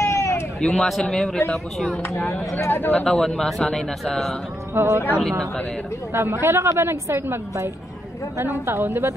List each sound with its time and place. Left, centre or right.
0.0 s a sound: left
0.6 s a man's voice: centre
2.0 s speech: left
3.1 s speech: centre
4.7 s a woman's voice: right
6.1 s a woman's voice: right